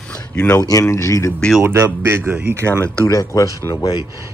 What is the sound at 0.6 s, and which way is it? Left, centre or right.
Speech, left.